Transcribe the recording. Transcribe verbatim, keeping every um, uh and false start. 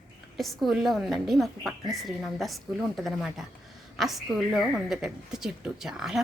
అంటే స్కూల్లో ఉందండి, మాకు పక్కన శ్రీనంద స్కూల్ ఉంటుందన్నమాట. ఆ స్కూల్లో ఉంది పెద్ద చెట్టు, చాలా.